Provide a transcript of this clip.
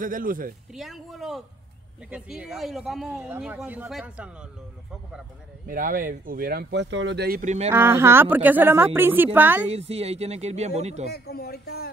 De luces. Triángulo y continuo y los vamos a unir con el bufete. Los focos para poner ahí. Mira, ve, hubieran puesto los de ahí primero. Ajá, porque eso es lo más principal. Sí, ahí tienen que ir bien bonito. Como ahorita.